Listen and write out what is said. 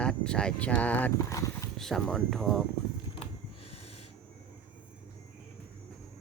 ร์จสายชาร์จ Small Talk.